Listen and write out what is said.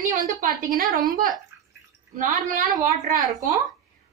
தண்ணி வந்து பாத்தீங்கன்னா ரொம்ப நார்மலான வாட்டரா இருக்கும்.